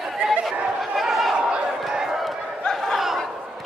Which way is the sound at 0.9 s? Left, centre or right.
Centre.